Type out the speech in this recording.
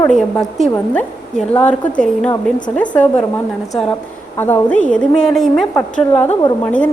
பக்தி வந்து எல்லாருக்கும் தெரியணும் அப்படின்னு சொல்லி சிவபெருமான் நினச்சாராம். அதாவது எது மேலேயுமே பற்றில்லாத ஒரு மனிதன்.